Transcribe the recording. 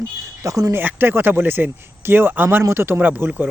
তখন উনি একটাই কথা বলেছেন, কেউ আমার মতো তোমরা ভুল করো।